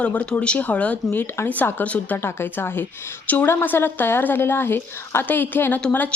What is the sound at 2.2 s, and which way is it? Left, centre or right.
Speech, left.